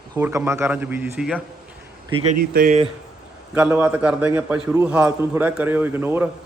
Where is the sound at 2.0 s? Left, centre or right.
Right.